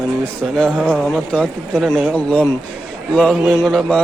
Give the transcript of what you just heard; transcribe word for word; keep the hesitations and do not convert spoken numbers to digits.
നീ സലാമത്താക്കി തരണേ അല്ലാ. അള്ളാഹു, ഞങ്ങളുടെ.